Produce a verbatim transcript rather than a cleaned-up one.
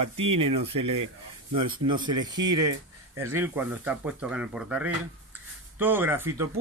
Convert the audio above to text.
Patine, no se le, no, no se le gire el reel cuando está puesto acá en el portarril. Todo grafito puro.